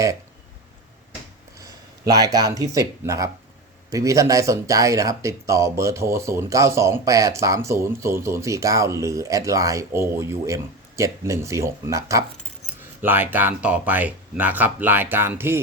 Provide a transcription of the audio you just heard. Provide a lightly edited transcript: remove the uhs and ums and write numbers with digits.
ก รายการที่ 10 นะครับ พี่ๆท่านใดสนใจนะครับ ติดต่อเบอร์โทร 0928300049 หรือ add ไลน์ OUM 7146 นะครับ รายการต่อไปนะครับ รายการที่